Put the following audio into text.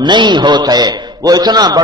नहीं होते। वो इतना।